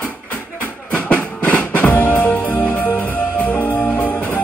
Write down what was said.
(no speech)